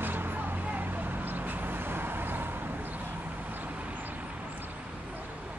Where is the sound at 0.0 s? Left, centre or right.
Right.